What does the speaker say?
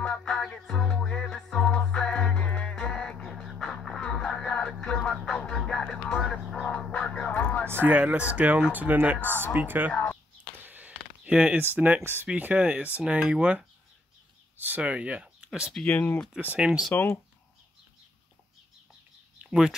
So yeah, let's get on to the next speaker. Here is the next speaker, it's an Aiwa. So yeah, let's begin with the same song. With